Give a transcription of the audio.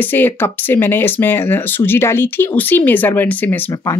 इसे एक कप से मैंने इसमें सूजी डाली थी, उसी मेज़रमेंट से मैं इसमें पानी।